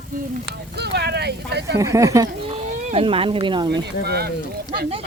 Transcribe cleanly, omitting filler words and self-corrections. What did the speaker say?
มันหมานค่ะพี่น้องนี่